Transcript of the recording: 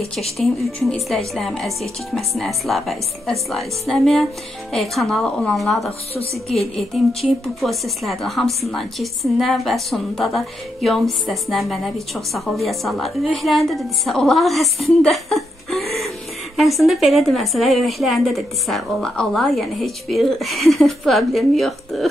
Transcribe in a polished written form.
Keçdiyim üçün izləyicilərim əziyyət çəkməsini əsla və əsla istəmirəm. Kanalı olanlar da xüsusi qeyd edim ki, bu proseslərdən hamısından keçsinlər və sonunda da yorum hissəsinə mənə bir çox sağ ol yazarlar. Ürəklərində də desə olar əslində. Əslində belədir məsələ, ürəklərində də desə olar, yəni heç bir problem yoxdur.